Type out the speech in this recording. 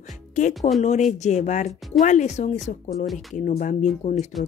Qué colores llevar, cuáles son esos colores que nos van bien con nuestro